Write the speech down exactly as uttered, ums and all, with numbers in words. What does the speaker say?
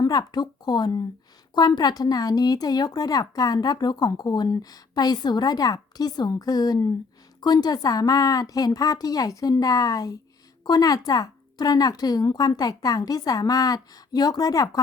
ำหรับทุกคน ความปรารถนานี้จะยกระดับการรับรู้ของคุณไปสู่ระดับที่สูงขึ้น คุณจะสามารถเห็นภาพที่ใหญ่ขึ้นได้ คุณอาจจะตระหนักถึงความแตกต่างที่สามารถยกระดับความ